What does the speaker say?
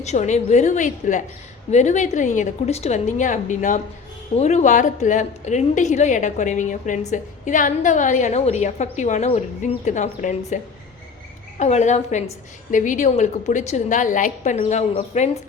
குடித்தோடனே வெறும் வயிற்றுல நீங்கள் இதை குடிச்சிட்டு வந்தீங்க அப்படின்னா ஒரு வாரத்தில் 2 கிலோ எடை குறைவீங்க ஃப்ரெண்ட்ஸு. இது அந்த மாதிரியான ஒரு எஃபெக்டிவான ஒரு ட்ரிங்க்கு தான் ஃப்ரெண்ட்ஸு. அவ்வளோதான் ஃப்ரெண்ட்ஸ். இந்த வீடியோ உங்களுக்கு பிடிச்சிருந்தா லைக் பண்ணுங்கள். உங்கள் ஃப்ரெண்ட்ஸ்.